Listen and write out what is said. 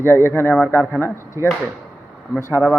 এখানে আমার কারখানা, ঠিক আছে। আমরা সারা।